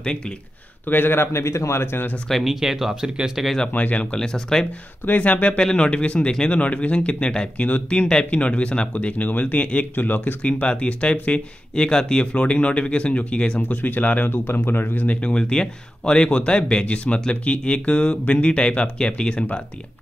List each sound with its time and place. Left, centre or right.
0.8 s a man's voice: left
2.2 s speech: centre
3.6 s speech: left
5.0 s speech: left
13.6 s a man's voice: left
15.0 s speech: centre